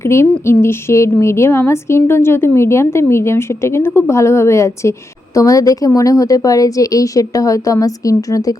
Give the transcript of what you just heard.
Cream in the shade medium. আমার skin tone যেহেতু medium, তাই মিডিয়াম শেডটা কিন্তু খুব ভালোভাবে যাচ্ছে। তোমাদের দেখে মনে হতে পারে যে এই শেডটা হয়তো আমার স্কিন টোনের থেকে।